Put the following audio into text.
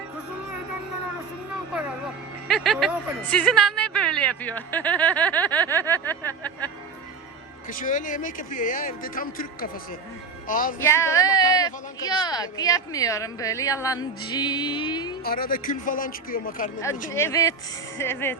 Kızıl meydanlar arasında o kadar bak. O kadar. Sizin anne böyle yapıyor. Kışı öyle yemek yapıyor ya evde, tam Türk kafası. Ağzı Ya sigara, makarna öf, falan karıştırıyor yok böyle. Yapmıyorum böyle yalancı. Arada kül falan çıkıyor makarnanın içinden. Evet.